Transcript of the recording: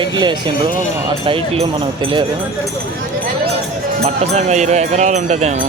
Title వేసిండ్రు, ఆ title మనకు తెలియదు. మట్టసంగా 20 ఎకరాలు ఉంటుందేమో.